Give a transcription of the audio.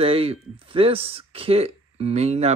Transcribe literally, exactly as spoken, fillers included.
Say this kit may not